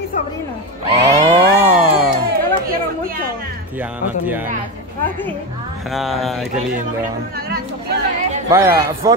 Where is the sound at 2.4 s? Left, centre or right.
Right.